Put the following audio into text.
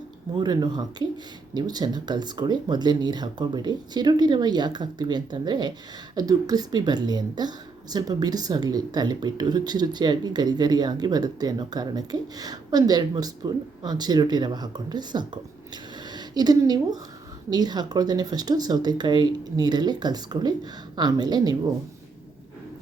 ಮೂರನ್ನು ಹಾಕಿ ನೀವು ಚೆನ್ನಾಗಿ ಕಲಿಸ್ಕೊಳ್ಳಿ. ಮೊದಲೇ ನೀರು ಹಾಕ್ಕೋಬೇಡಿ. ಚಿರೋಟಿ ರವೆ ಯಾಕೆ ಹಾಕ್ತೀವಿ ಅಂತಂದರೆ ಅದು ಕ್ರಿಸ್ಪಿ ಬರಲಿ ಅಂತ, ಸ್ವಲ್ಪ ಬಿರುಸಾಗಲಿ ತಾಲಿಪೀಟು, ರುಚಿ ರುಚಿಯಾಗಿ ಗರಿ ಗರಿಯಾಗಿ ಬರುತ್ತೆ ಅನ್ನೋ ಕಾರಣಕ್ಕೆ ಒಂದು 2-3 ಸ್ಪೂನ್ ಚಿರೋಟಿ ರವೆ ಹಾಕ್ಕೊಂಡ್ರೆ ಸಾಕು. ಇದನ್ನು ನೀವು ನೀರು ಹಾಕ್ಕೊಳ್ದೇ ಫಸ್ಟು ಸೌತೆಕಾಯಿ ನೀರಲ್ಲೇ ಕಲಿಸ್ಕೊಳ್ಳಿ. ಆಮೇಲೆ ನೀವು.